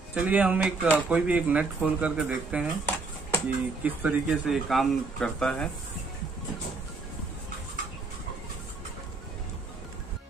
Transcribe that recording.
चलिए हम कोई भी एक नट खोल करके देखते हैं कि किस तरीके से ये काम करता है।